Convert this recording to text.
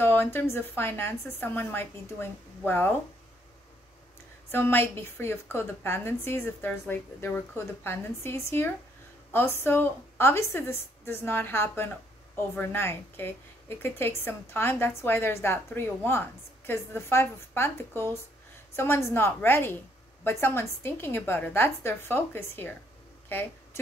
So in terms of finances, someone might be doing well. Someone might be free of codependencies if there were codependencies here. Also, obviously this does not happen overnight, okay? It could take some time. That's why there's that Three of Wands, because the Five of Pentacles, someone's not ready, but someone's thinking about it. That's their focus here, okay?